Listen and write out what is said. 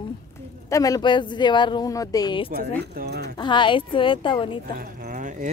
También le puedes llevar uno de estos, ¿eh? Cuadrito, ah. Ajá, esto está bonito. Ajá.